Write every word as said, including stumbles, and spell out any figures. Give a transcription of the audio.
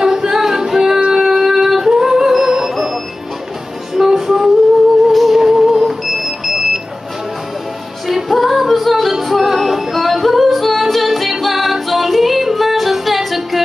Je m'en fous. J'ai pas besoin de toi, pas besoin de tes bras, ton image a fait ce que.